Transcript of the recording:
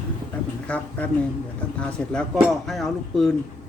แป๊บหนึ่งนะครับแป๊บหนึ่งเดี๋ยวท่านทาเสร็จแล้วก็ให้เอาลูกปืน